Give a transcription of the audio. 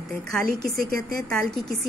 हैं। खाली किसे कहते हैं? ताल की किसी